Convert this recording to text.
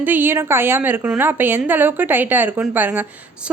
ஈரம் காயாமல் இருக்கணும்னா அப்போ எந்த அளவுக்கு டைட்டாக இருக்கும்னு பாருங்கள். ஸோ.